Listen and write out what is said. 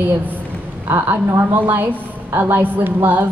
Live a normal life, a life with love.